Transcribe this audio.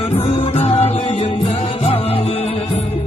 நாளு இந்த நாளு.